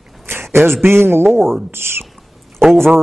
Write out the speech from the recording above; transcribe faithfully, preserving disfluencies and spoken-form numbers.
as being lords over